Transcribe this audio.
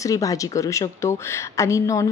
दुसरी भाजी करू शकतो आणि नॉन.